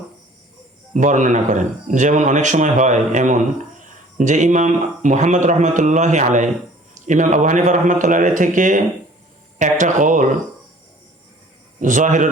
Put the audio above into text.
বর্ণনা করেন। যেমন অনেক সময় হয় এমন যে ইমাম মুহাম্মদ রহমতুল্লাহ আলাই ইমাম আবু হানিফা রহমতুল্লাহ আলাই থেকে একটা কওল জাহির।